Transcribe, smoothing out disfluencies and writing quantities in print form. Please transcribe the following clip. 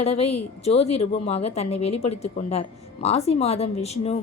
தடவை ஜோதி ரூபமாக தன்னை வெளிப்படுத்தி கொண்டார். மாசி மாதம் விஷ்ணு.